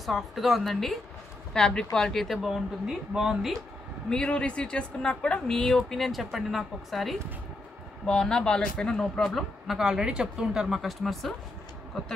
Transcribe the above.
సాఫ్ట్గా ఉందండి. Fabric quality అయితే బాగుంది. మీరు రిసీవ్ చేసుకున్నాక కూడా మీ ఒపీనియన్ చెప్పండి నాకు ఒకసారి. బాగున్నా బాగాలేకపోయినా నో ప్రాబ్లం, నాకు ఆల్రెడీ చెప్తూ ఉంటారు మా కస్టమర్స్. కొత్త.